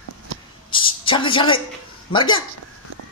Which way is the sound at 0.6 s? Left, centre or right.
Centre.